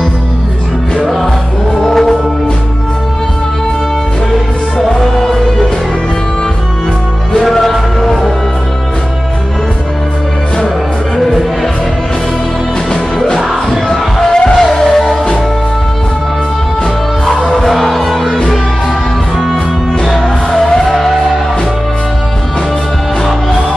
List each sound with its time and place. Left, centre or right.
1.0 s music: centre
4.7 s music: centre
7.3 s music: centre
13.4 s music: centre
13.8 s a sound: centre
14.6 s music: centre
17.6 s music: centre
20.1 s music: centre
20.9 s music: centre